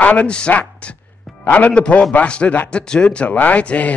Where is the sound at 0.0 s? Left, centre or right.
Left.